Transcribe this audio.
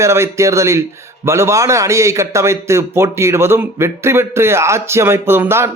சட்டப்பேரவைத் தேர்தலில் வலுவான அணியை கட்டமைத்து போட்டியிடுவதும் வெற்றி பெற்று ஆட்சி அமைப்பதும் தான்.